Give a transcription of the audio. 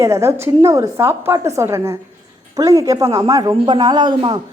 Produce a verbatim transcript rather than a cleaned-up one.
அதாவது சின்ன ஒரு சாப்பாட்டை சொல்கிறேங்க. பிள்ளைங்க கேட்பாங்க, அம்மா ரொம்ப நாள் ஆகுதுமா.